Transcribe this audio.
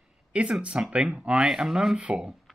isn't something I am known for.